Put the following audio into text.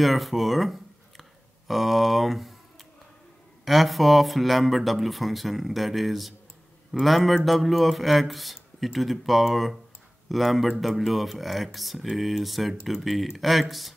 Therefore, f of Lambert W function, that is Lambert W of x e to the power Lambert W of x, is said to be x.